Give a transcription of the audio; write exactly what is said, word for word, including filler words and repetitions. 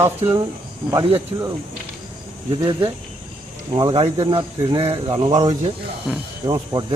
আসছিলেন, বাড়ি যাচ্ছিল, যেতে যেতে মালগাড়িতে না ট্রেনে রানওভার হয়েছে এবং স্পট।